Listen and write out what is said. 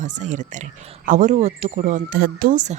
ಸಹ ಇರ್ತಾರೆ. ಅವರು ಒತ್ತು ಕೊಡುವಂತಹದ್ದು ಸಹ.